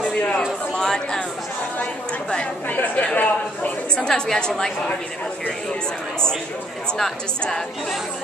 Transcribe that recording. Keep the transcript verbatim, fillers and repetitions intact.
Movie we do a lot, um, but you know, sometimes we actually like the movie that we're parodying, so it's it's not just uh, being